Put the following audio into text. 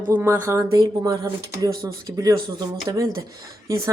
Bu markanın değil, bu markanınki biliyorsunuz ki biliyorsunuzdur muhtemel de. İnsan